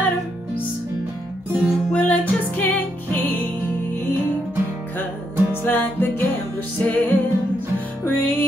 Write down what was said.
Letters, well, I just can't keep, 'cause like the gambler says,